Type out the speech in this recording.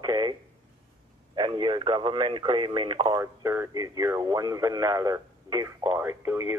Okay. And your government claiming card, sir, is your $1 gift card. Do you